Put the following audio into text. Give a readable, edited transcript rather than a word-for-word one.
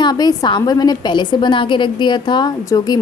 यहाँ पे सांभर मैंने पहले से बना के रख दिया था, जो कि।